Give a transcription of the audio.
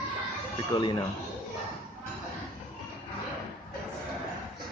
Picolino.